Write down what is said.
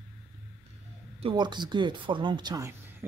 It works good for a long time.